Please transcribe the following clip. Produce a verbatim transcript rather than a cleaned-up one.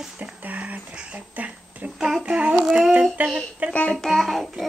Та-та, тра-та-та, тра-та-та, тра-та-та, тра-та-та.